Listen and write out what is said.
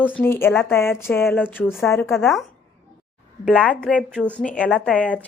జ్యూస్ని ఎలా తయారు చేయాలో చూసారు కదా. బ్లాక్ గ్రేప్ జ్యూస్ని ఎలా తయారు